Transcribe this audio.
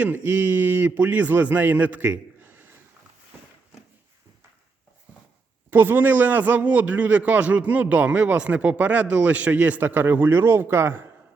І полізли з неї нитки. Позвонили на завод, люди кажуть: ну да, ми вас не попередили, що є така регулювання.